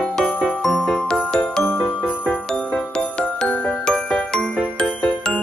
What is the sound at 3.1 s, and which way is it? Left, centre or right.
Jingle, centre.